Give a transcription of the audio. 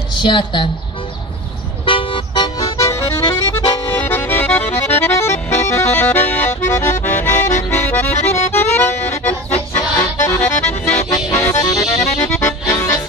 Чата.